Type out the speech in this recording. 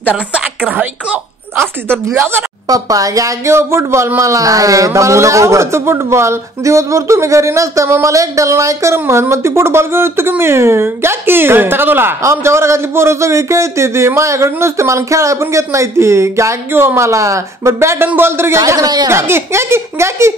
जरा साखर हाय का असली तर द्या जरा. पप्पा, घ्या की हो फुटबॉल मला. नाही रे, दमू मला लय नको उगाच. आवडतो फुटबॉल. दिवसभर तुम्ही घरी नसता, मग मला एकट्याला नाही करमत. मग ती फुटबॉल खेळतो की मी. घ्या की. कळतं का तुला? आमच्या वर्गातली पोरं सगळी खेळते ती, माझ्याकडे नसते, मला खेळायला पण घेत नाही ती. घ्या की हो मला. बरं, bat and ball तर घ्या. काहीच नाही घेणार. घ्या की, घ्या की, घ्या की.